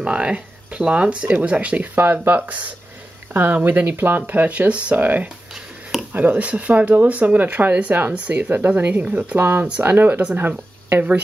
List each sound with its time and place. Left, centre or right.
0.0 s speech: right
4.3 s speech: right
5.5 s a sound: centre
6.1 s speech: right
9.4 s speech: right